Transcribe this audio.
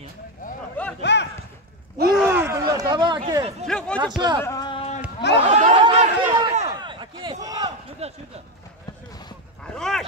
Uy, бля, давай, aka. Yaxshi. Aka, shuda, shuda.